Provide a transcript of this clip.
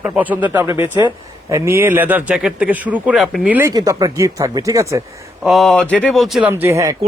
আপনার পছন্দেরটা আপনি বেছে নিয়ে লেদার জ্যাকেট থেকে শুরু করে আপনি নিলেই কিন্তু আপনার গিফট থাকবে, ঠিক আছে? যেটাই বলছিলাম যে হ্যাঁ,